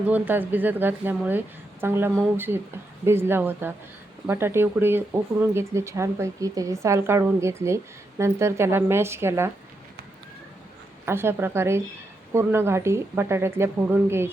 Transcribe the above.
2 तास भिजत घातल्यामुळे चांगला मऊ भिजला होता. बटाटे उकडून घेतले छानपैकी, त्याचे साल काढून घेतले, नंतर त्याला मॅश केला. अशा प्रकारे पूर्ण घाटी बटाट्यातल्या फोडून घ्यायची.